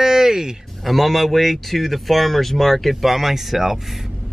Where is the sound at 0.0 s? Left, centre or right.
Centre.